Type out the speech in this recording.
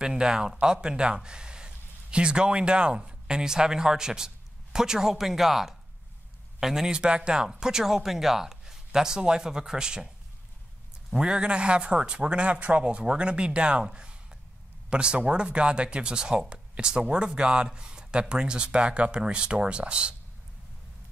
And down, up and down. He's going down and he's having hardships. Put your hope in God. And then he's back down. Put your hope in God. That's the life of a Christian. We are going to have hurts. We're going to have troubles. We're going to be down. But it's the Word of God that gives us hope. It's the Word of God that brings us back up and restores us.